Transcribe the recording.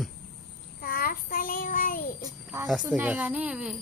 కాస్తలేవు. కాస్తున్నాయి కానీ ఇవి.